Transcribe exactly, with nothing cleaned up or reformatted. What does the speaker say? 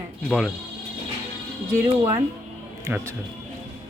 বলেন। Zero one. আচ্ছা।